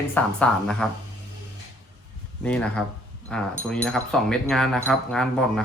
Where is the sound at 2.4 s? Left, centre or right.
Centre.